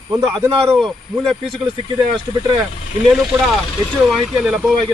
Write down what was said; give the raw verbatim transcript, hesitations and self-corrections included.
ಒಂದು ಹದಿನಾರು ಮೂಲೆ ಪೀಸ್ಗಳು ಸಿಕ್ಕಿದೆ. ಅಷ್ಟು ಬಿಟ್ಟರೆ ಇನ್ನೇನು ಕೂಡ ಹೆಚ್ಚಿನ ಮಾಹಿತಿಯಲ್ಲಿ ಲಭ್ಯವಾಗಿಲ್ಲ.